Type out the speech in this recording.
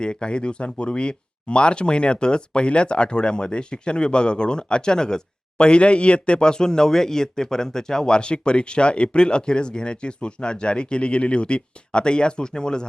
काही दिवसांपूर्वी मार्च महिन्यातच पहिल्याच आठवड्यामध्ये शिक्षण विभागाकडून अचानकच पहिल्या इयत्तेपासून नवव्या इयत्तेपर्यंतच्या वार्षिक परीक्षा एप्रिल अखेरीस घेण्याची सूचना जारी केली गेलेली होती. आता या सूचनेमुळे